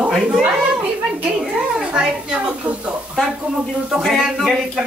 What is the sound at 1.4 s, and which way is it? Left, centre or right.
Speech, centre.